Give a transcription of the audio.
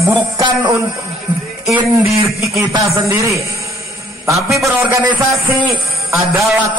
Bukan untuk diri kita sendiri, tapi berorganisasi adalah.